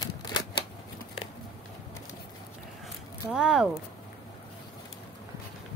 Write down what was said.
Wow.